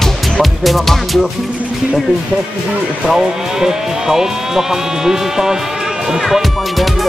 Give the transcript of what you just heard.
Was sie selber machen dürfen. Deswegen testen sie, schrauben, testen, schrauben. Noch haben sie die Möglichkeit. Im Qualifying werden sie